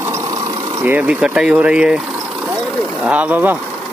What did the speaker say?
ये अभी कटाई हो रही है। हाँ बाबा।